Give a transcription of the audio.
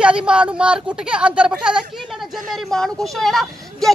दी मां नूं मार कुट्ट के अंदर बठाए दा, की लैना? जे मेरी मां नूं कुछ होया ना,